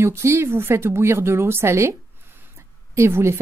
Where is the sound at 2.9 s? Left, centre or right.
Right.